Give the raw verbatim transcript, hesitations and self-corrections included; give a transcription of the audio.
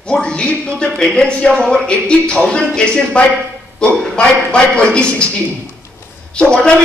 Would lead to the pendency of over eighty thousand cases by, by, by twenty sixteen. So what are we